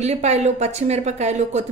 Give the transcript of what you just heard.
ఉల్లిపాయలు, పచ్చిమిరపకాయలు,